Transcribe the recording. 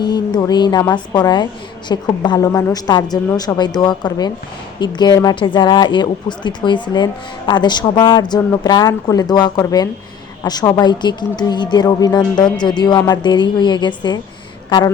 ধরেই নামাজ পড়ায়, সে খুব ভালো মানুষ, তার জন্য সবাই দোয়া করবেন। ঈদগাহের মাঠে যারা উপস্থিত হয়েছিলেন তাদের সবার জন্য প্রাণ খুলে দোয়া করবেন। আর সবাইকে কিন্তু ঈদের অভিনন্দন, যদিও আমার দেরি হয়ে গেছে, কারণ।